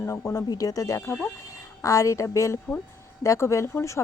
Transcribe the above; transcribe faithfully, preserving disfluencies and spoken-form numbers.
কোনো ভিডিওতে দেখাবো। আর এটা বেলফুল, দেখো বেলফুল সব।